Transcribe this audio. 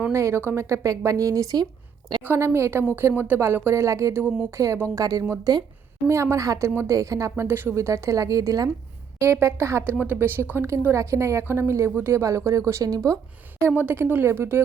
না এরকম একটা প্যাক বানিয়ে নিছি। এখন আমি এটা মুখের মধ্যে ভালো করে লাগিয়ে দেবো, মুখে এবং গাড়ির মধ্যে। আমি আমার হাতের মধ্যে এখানে আপনাদের সুবিধার্থে লাগিয়ে দিলাম। এই প্যাকটা হাতের মধ্যে বেশিক্ষণ কিন্তু রাখি নাই। এখন আমি লেবু দিয়ে ভালো করে ঘষে নিব। এর মধ্যে কিন্তু লেবু দিয়ে।